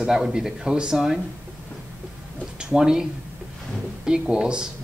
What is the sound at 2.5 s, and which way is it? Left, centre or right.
Speech, centre.